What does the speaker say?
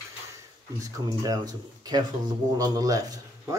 He's coming down, so careful of the wall on the left.